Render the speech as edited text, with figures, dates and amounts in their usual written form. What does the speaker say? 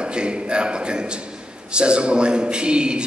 Applicant says it will impede